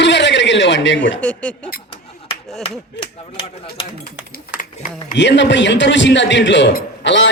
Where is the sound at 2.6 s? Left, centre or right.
Left.